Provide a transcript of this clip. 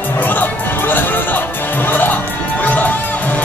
これだこれだこれだこれだ。